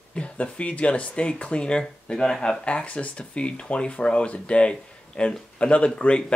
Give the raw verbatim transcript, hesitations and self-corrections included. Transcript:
The feed's gonna stay cleaner. They're gonna have access to feed twenty-four hours a day. And another great